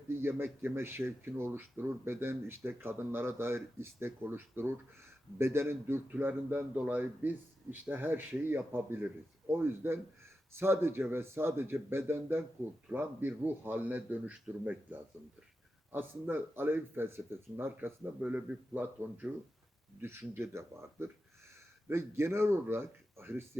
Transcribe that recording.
Yemek yeme şevkini oluşturur. Beden işte kadınlara dair istek oluşturur. Bedenin dürtülerinden dolayı biz işte her şeyi yapabiliriz. O yüzden sadece ve sadece bedenden kurtulan bir ruh haline dönüştürmek lazımdır. Aslında Alevi felsefesinin arkasında böyle bir Platoncu düşünce de vardır. Ve genel olarak Hristiyan